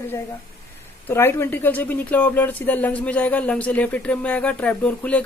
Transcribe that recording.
जाएगा। तो right ventricle से भी निकला हुआ ब्लड सीधा लंग्स में जाएगा, लंग्स से लेफ्ट एट्रियम में आएगा, ट्रैप डोर खुलेगा।